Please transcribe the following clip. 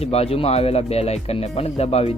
બાજુમાં આવેલા બેલ આઇકનને પણ દબાવી.